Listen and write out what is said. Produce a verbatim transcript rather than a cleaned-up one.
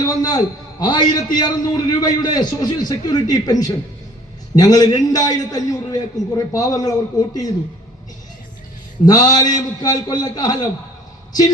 വന്നാൽ ആയിരത്തി അറുന്നൂറ് രൂപയുടെ social security pension ഞങ്ങൾ രണ്ടായിരത്തി അഞ്ഞൂറ് രൂപയാക്കും. കുറെ പാവങ്ങൾ അവർക്ക് വോട്ട് ചെയ്തു. നാലേ മുക്കാൽ കൊല്ലക്കാലം.